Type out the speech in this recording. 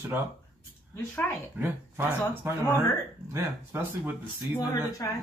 It up. Just try it. Yeah, try it. It's not gonna hurt. Yeah, especially with the seasoning. Won't hurt to try.